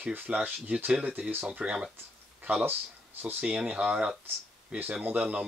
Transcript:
QFlash Utility som programmet kallas, så ser ni här att vi ser modellnummer.